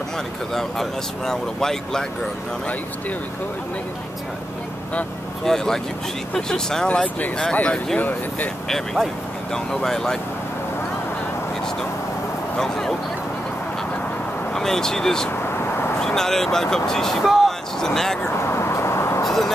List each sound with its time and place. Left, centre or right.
0.6 s speech: centre
5.4 s speech: centre; by 8.5 s left
8.6 s speech: centre
12.5 s speech: centre
14.5 s speech: centre
18.5 s vehicle: left
19.2 s vehicle: centre